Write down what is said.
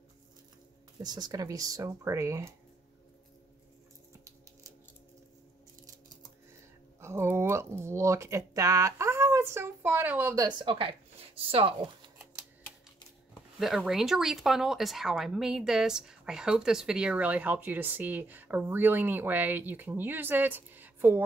This is going to be so pretty. Oh, look at that. Oh, it's so fun. I love this. Okay, so the Arrange a Wreath bundle is how I made this. I hope this video really helped you to see a really neat way you can use it for